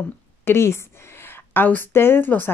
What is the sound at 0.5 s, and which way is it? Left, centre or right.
Speech, left.